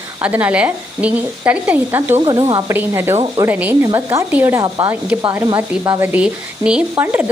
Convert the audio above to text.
அதனால நீங்கள் தனித்தனி தான் தூங்கணும் அப்படின்னதும் உடனே நம்ம கார்த்தியோட அப்பா, இங்கே பாருமா தீபாவதி, நீ பண்ணுறது